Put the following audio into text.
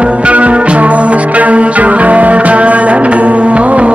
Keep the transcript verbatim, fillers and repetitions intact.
Quand musclé, je rêve à l'amour.